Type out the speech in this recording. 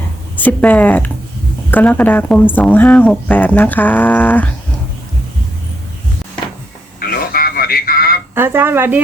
18 กรกฎาคม 2568 นะคะ ฮัลโหลครับสวัสดีครับ อาจารย์สวัสดี